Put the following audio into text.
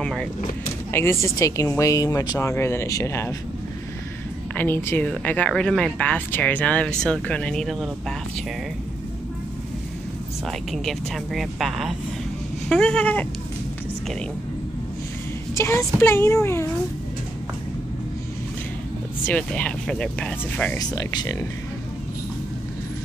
Walmart. Like, this is taking way much longer than it should have. I got rid of my bath chairs. Now I have a silicone. I need a little bath chair so I can give Tambry a bath. Just kidding. Just playing around. Let's see what they have for their pacifier selection.